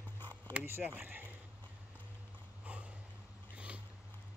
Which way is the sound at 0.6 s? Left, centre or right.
Right.